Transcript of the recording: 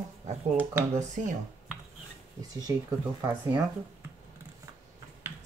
Vai colocando assim, ó. Desse jeito que eu tô fazendo.